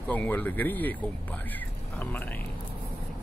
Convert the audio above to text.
Com alegria e com paz. Amém.